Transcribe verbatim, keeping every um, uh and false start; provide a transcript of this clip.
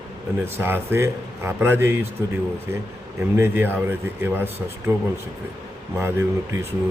અને સાથે આપણા જે ઈષ્ટદેવો છે એમને જે આવડે છે એવા શસ્ત્રો પણ શીખવે. મહાદેવનું ત્રિશૂળ.